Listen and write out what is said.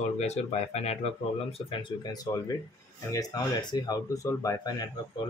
Solve guys your Wi-Fi network problem. So friends, you can solve it. And guys, now let's see how to solve Wi-Fi network problem.